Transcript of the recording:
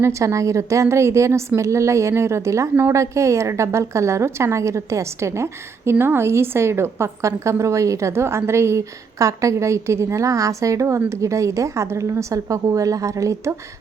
ಚೆನ್ನಾಗಿರುತ್ತೆ. ಅಂದರೆ ಇದೇನು ಸ್ಮೆಲ್ಲೆಲ್ಲ ಏನೂ ಇರೋದಿಲ್ಲ, ನೋಡೋಕ್ಕೆ ಎರಡು ಡಬಲ್ ಕಲರು ಚೆನ್ನಾಗಿರುತ್ತೆ ಅಷ್ಟೇ. ಇನ್ನು ಈ ಸೈಡು ಕನಕಾಂಬ್ರ ಹೂವು ಇರೋದು, ಅಂದರೆ ಈ ಕಾಕಡ ಗಿಡ ಇಟ್ಟಿದ್ದೀನಲ್ಲ, ಆ ಸೈಡು ಒಂದು ಗಿಡ ಇದೆ, ಅದರಲ್ಲೂ ಸ್ವಲ್ಪ ಹೂವೆಲ್ಲ ಅರಳಿತ್ತು.